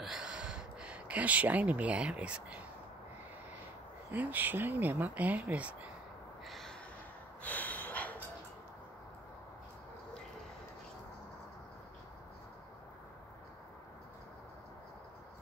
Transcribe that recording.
Look how shiny my hair is. How shiny my hair is.